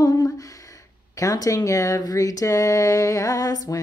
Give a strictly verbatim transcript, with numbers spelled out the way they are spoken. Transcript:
Counting every day as when.